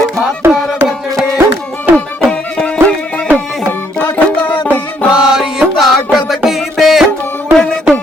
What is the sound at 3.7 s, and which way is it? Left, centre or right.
Music, left.